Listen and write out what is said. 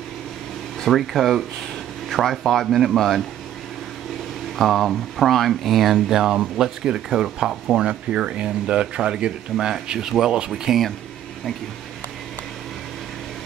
Three coats, try 5-minute mud, prime, and let's get a coat of popcorn up here and try to get it to match as well as we can. Thank you.